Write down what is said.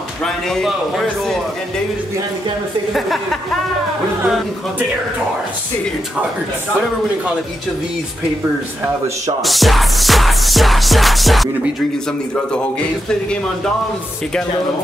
Ryan A, Harrison, and David is behind the camera. Say hello, David. What is we call it? Dare darts. Dare darts. Whatever we're going to call it, each of these papers have a shot. Shot, shot, shot, shot, shot. We're going to be drinking something throughout the whole game. Just play the game on Dom's You got a little